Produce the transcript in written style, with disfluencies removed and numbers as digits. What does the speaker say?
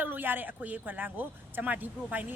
လုပ်လို့ရတဲ့အခွင့်အရေးခွက်လန်းကိုကျမဒီ profile လေး။